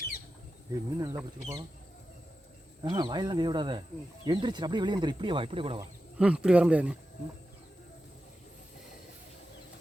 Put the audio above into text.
ஏய், மீன் நல்லா பிடிச்சிக்கப்பா. ஆ, வாயெல்லாம் கைய விடாத. எந்திரிச்சு அப்படியே வெளியே எந்திரி. இப்படியே வா, இப்படியே கூட வா. இப்படி வர முடியாது நீ.